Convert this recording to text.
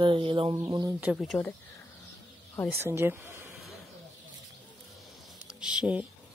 E la unul dintre picioare. Are sânge. Și